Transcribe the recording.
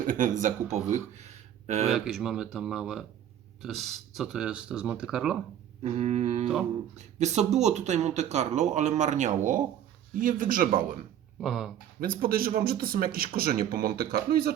Zakupowych. Tu jakieś mamy tam małe. To jest, co to jest? To jest Monte Carlo? To? Wiesz co, było tutaj Monte Carlo, ale marniało i je wygrzebałem. Aha. Więc podejrzewam, że to są jakieś korzenie po Monte Carlo i